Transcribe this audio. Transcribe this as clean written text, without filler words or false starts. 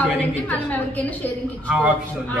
మనం ఎవరికైనా షేరింగ్ ఆ ఆప్షన్ ఉంది.